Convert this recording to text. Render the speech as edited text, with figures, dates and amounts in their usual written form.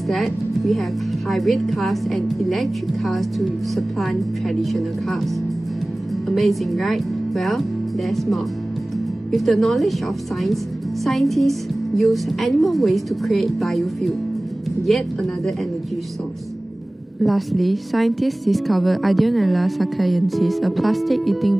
That we have hybrid cars and electric cars to supplant traditional cars. Amazing, right? Well, there's more. With the knowledge of science, scientists use animal waste to create biofuel, yet another energy source. Lastly, scientists discovered Ideonella sakaiensis, a plastic-eating